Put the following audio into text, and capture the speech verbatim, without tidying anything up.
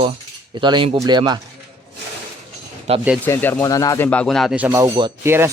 Ito lang yung problema. Top dead center muna natin bago natin siya mahugot. Clearance.